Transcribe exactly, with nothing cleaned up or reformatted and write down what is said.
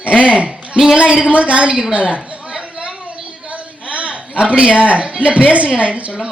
ஏ, நீங்க எல்லாம் இருக்கும்போது காதலிக்க கூடாதா? அப்படியா? இல்ல பேசுங்க, நான் எதுவும் சொல்ல.